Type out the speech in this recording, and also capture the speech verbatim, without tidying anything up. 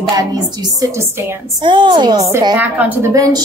Bad knees do sit to stands. So you'll sit Oh, okay. back onto the bench.